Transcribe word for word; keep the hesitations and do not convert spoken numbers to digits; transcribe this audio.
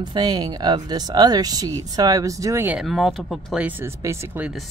Thing of this other sheet. So I was doing it in multiple places, basically the